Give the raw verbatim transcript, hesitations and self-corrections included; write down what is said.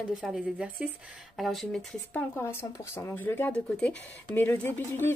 De faire les exercices. Alors je ne maîtrise pas encore à cent pour cent, donc je le garde de côté. Mais le début du livre,